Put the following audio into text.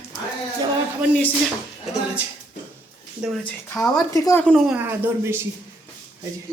যা বাবা খাবার নিয়ে এসে যা। দৌড়েছে দৌড়েছে, খাবার থেকেও এখন আদর বেশি। এই যে।